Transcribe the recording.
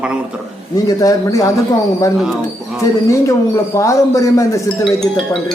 பணம் கொடுத்துட்றாங்க. நீங்க தயார் பண்ணி அதுக்கும் அவங்க மருந்து கொடுத்து. சரி, நீங்க உங்களை பாரம்பரியமா இந்த சித்த வைத்தியத்தை பண்றீங்க.